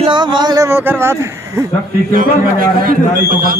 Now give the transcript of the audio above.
मांग ले ओकर बाद। सब्स्टिट्यूट किया जा रहा है खिलाड़ी को।